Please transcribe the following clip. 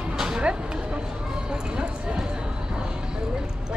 You good?